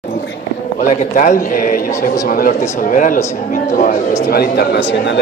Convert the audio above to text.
Hola, ¿qué tal? Yo soy José Manuel Ortiz Olvera, los invito al Festival Internacional.